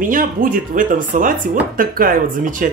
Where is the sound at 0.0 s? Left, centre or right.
Right.